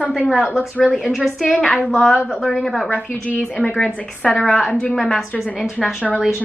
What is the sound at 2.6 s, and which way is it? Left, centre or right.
Speech, centre.